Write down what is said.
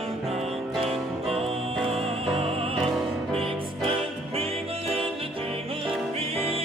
Round that world. Mix and mingle in the jingle.